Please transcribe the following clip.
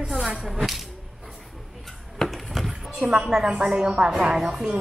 Sumasagot. Si Mac na lang pala yung papa, ano, clean.